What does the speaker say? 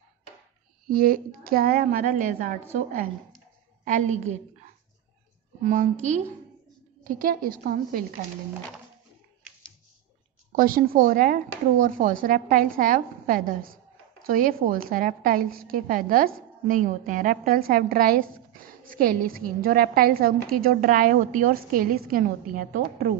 ये क्या है हमारा? Lizard, so L. Alligator, monkey, ठीक है, इसको हम फिल कर लेंगे। क्वेश्चन 4 है ट्रू और false. Reptiles have feathers, तो ये फॉल्स है, रेप्टाइल्स के फेदर्स नहीं होते हैं। Reptiles have dry scaly skin, जो रेप्टाइल्स है उनकी जो ड्राई होती है और स्केली स्किन होती है, तो ट्रू।